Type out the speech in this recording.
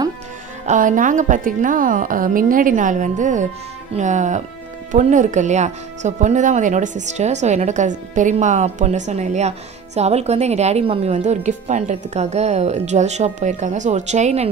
நாங்கள் பார்த்திங்கன்னா முன்னாடி நாள் வந்து பொண்ணு இருக்கு இல்லையா, ஸோ பொண்ணு தான் வந்து என்னோடய சிஸ்டர். ஸோ என்னோடய பெரியம்மா பொண்ணு சொன்னேன் இல்லையா, ஸோ அவளுக்கு வந்து எங்கள் டேடி மம்மி வந்து ஒரு கிஃப்ட் பண்ணுறதுக்காக ஜுவல் ஷாப் போயிருக்காங்க. ஸோ ஒரு செயின் அண்ட்